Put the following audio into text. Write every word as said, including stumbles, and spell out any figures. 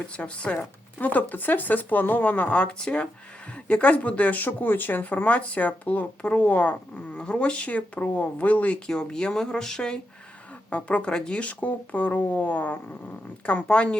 Все. Ну, тобто, це все спланована акція. Якась буде шокуюча інформація пло- про м, гроші, про великі об'єми грошей, а, про крадіжку, про м, кампанію.